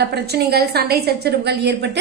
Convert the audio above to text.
பிரச்சனைகள், சண்டை சச்சரவுகள் ஏற்பட்டு.